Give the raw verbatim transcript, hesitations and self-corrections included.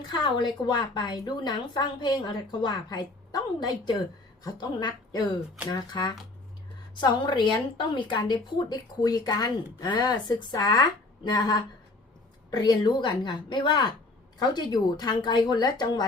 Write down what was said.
ข้าวอะไรก็ว่าไป ดูหนังฟังเพลงอะไรก็ว่าไปต้องได้เจอ เขาต้องนัดเจอนะคะ สองเหรียญต้องมีการได้พูดได้คุยกันอ่าศึกษานะคะ เรียนรู้กันค่ะ ไม่ว่าเขาจะอยู่ทางไกลคนละจังหวัด